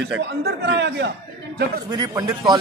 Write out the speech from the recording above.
अंदर कराया गया। जब कश्मीरी पंडित।